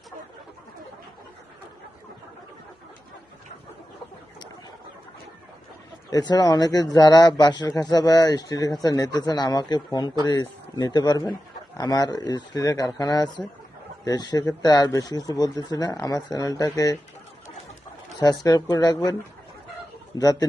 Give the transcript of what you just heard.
এছাড়া অনেকে যারা বাঁশের খাঁচা বা স্টিলের খাঁচা নিতে চান আমাকে ফোন করে নিতে পারবেন। আমার স্টিলের কারখানা আছে। তো সেক্ষেত্রে আর বেশি কিছু বলতেছি না। আমার চ্যানেলটাকে সাবস্ক্রাইব করে রাখবেন যাতে।